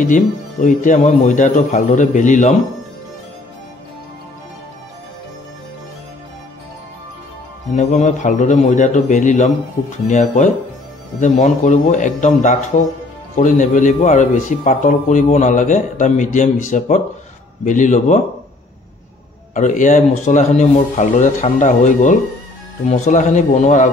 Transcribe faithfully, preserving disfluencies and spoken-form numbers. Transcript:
দিম। তো এতিয়া মই ময়দাটো ভালদৰে বেলি ল'ম। এনেকৈ মই ভালদৰে ময়দাটো বেলি ল'ম খুব ধুনীয়াকৈ। যাতে মন কৰিব একদম ডাঠো কৰি নেবেলিব আৰু বেছি পাতল কৰিব নালাগে, এটা মিডিয়াম হিচাপত বেলি ল'ব। আৰু এয়াই মছলাখিনিও মোৰ ভালদৰে ঠাণ্ডা হৈ গ'ল। তো মছলাখিনি বনোৱাৰ।